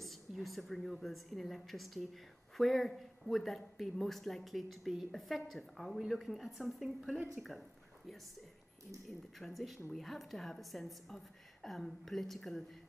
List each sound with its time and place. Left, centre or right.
0.0 s speech: centre
9.4 s speech: centre